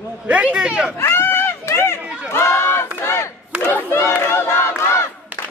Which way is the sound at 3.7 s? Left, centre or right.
Left.